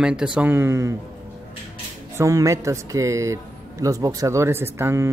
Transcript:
Son metas que los boxeadores están.